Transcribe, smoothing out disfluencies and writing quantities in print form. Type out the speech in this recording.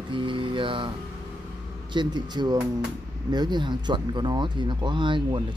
Thì trên thị trường nếu như hàng chuẩn của nó thì nó có hai nguồn để.